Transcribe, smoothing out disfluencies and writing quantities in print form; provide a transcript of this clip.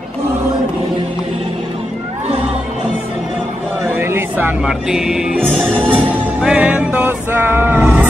Eli San Martín, Mendoza.